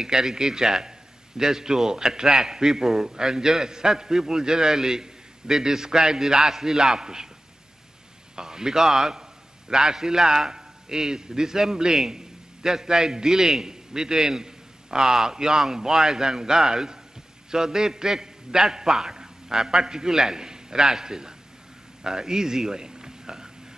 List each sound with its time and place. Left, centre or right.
0.0 s a man's voice: centre
8.4 s a man's voice: centre